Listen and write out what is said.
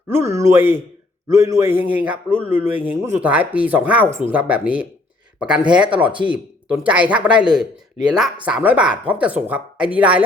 รุ่นรวยรวยรวยเฮงเฮงครับรุ่นรวยรวยเฮงรุ่นสุดท้ายปี 2560 ครับแบบนี้ ประกันแท้ตลอดชีพสนใจทักมาได้เลยเหรียญละ 300 บาท พร้อมจะส่งครับ ID Line.